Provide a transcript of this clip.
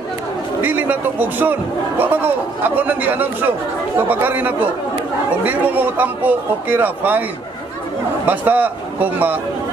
Dili na to pugson. Wa man ko, ako nang gi-anunsyo. So pagkari nako, kung di mo mo tampo, okay ra, fine. Basta kung ma